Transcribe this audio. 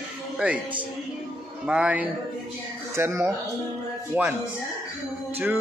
8, 9, 10 more. 1, 2.